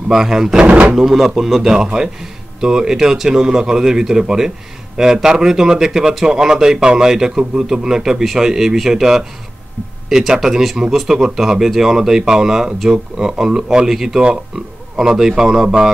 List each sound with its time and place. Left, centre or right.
0.1 s a man's voice: centre
0.7 s speech: right
0.9 s a man's voice: centre